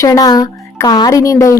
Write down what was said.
ಕ್ಷಣ ಕಾರಿನಿಂದ.